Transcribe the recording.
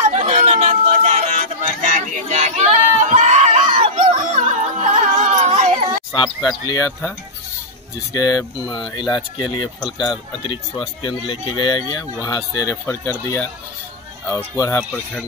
सांप काट लिया था, जिसके इलाज के लिए फलका अतिरिक्त स्वास्थ्य केंद्र लेके गया गया, वहां से रेफर कर दिया और कोढ़ा प्रखंड।